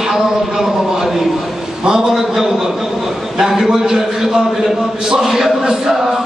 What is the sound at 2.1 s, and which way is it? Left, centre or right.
Speech, centre.